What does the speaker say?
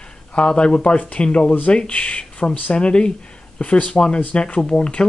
They were both $10 each from Sanity. The first one is Natural Born Killers.